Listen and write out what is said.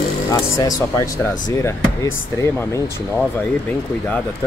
Acesso à parte traseira extremamente nova e bem cuidada.